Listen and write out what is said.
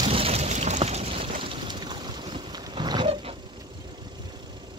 (no speech)